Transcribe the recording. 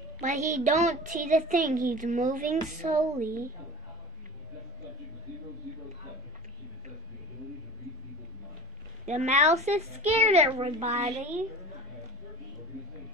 But he don't see the thing. He's moving slowly. The mouse is scared, everybody.